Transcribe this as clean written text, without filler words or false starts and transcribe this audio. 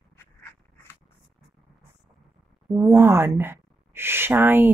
1. Shiny.